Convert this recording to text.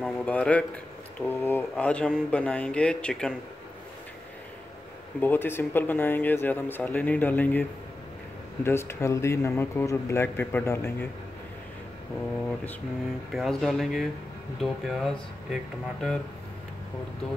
मुबारक। तो आज हम बनाएंगे चिकन, बहुत ही सिंपल बनाएंगे, ज़्यादा मसाले नहीं डालेंगे, जस्ट हल्दी, नमक और ब्लैक पेपर डालेंगे। और इसमें प्याज डालेंगे, 2 प्याज, 1 टमाटर और 2।